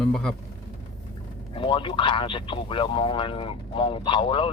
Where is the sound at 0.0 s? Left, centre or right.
Centre.